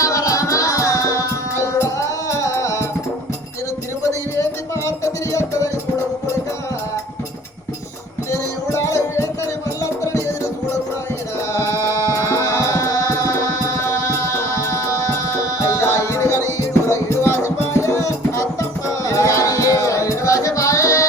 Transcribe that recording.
అల్లుడా, నేను తిరుపతికి వేంది మా అత్త తిరిగి వత్తదని చూడకు కొడుక. నేను ఎవడాల వేందని మళ్ళత్తని ఎదురు చూడకు నాయనా. అయ్యా ఈడుగని ఈడుగుల ఈడువాసిపాయ అత్తమ్మ.